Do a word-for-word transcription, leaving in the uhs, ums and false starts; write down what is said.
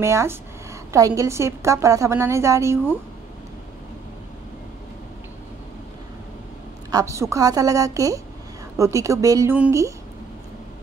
मैं आज triangle shape का पराठा बनाने जा रही हूँ। आप सूखा आटा लगा के रोटी को बेल लूँगी।